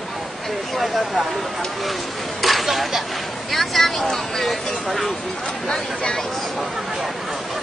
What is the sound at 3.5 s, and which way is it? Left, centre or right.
Speech, centre.